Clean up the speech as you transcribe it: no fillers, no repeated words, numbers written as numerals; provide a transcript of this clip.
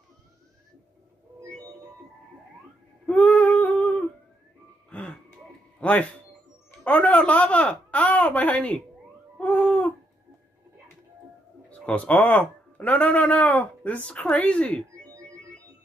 Woo! Life! Oh no, lava! Oh, my hiney! Ooh! It's close. Oh! No, no, no, no! This is crazy!